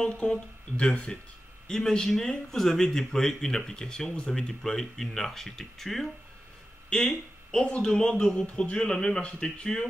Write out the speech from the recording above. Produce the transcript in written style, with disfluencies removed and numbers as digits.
Rendre compte d'un fait. Imaginez, vous avez déployé une application, vous avez déployé une architecture et on vous demande de reproduire la même architecture.